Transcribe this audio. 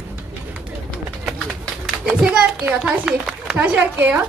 네, 제가 할게요. 다시 할게요.